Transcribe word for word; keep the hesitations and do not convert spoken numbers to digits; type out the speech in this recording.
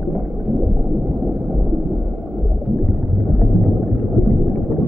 (no speech)